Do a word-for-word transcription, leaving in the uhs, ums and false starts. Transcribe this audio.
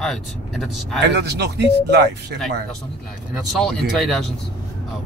Uit. En dat is eigenlijk... En dat is nog niet live, zeg maar. nee, Dat is nog niet live. En dat zal in tweeduizend... Oh.